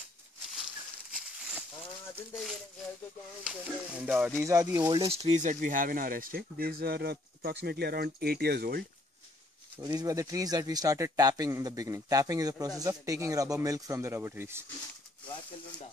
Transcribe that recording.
And these are the oldest trees that we have in our estate. These are approximately around 8 years old. So these were the trees that we started tapping in the beginning. Tapping is a process of taking rubber milk from the rubber trees.